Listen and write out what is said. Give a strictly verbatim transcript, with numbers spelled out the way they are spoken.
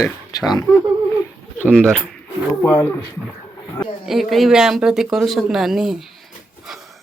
छान, सुंदर. गोपाल कृष्ण. एकही व्यायाम प्रति करू शकणार नाही.